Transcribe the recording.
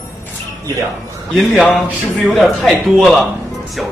一两。银两是不是有点太多了？小。